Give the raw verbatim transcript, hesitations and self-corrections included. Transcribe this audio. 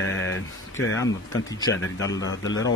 Che hanno tanti generi, dal, dall'eroico.